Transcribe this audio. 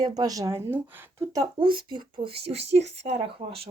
Бажань. Ну, тут успіх по у всіх сферах вашого.